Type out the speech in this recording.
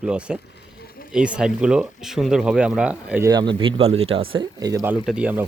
আছে, এই সাইডগুলো সুন্দরভাবে আমরা এই যে আমরা ভিট বালু যেটা আছে, এই যে বালুটা দিয়ে আমরা।